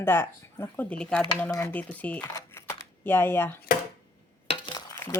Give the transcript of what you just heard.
Naku, delikado na naman dito si Yaya.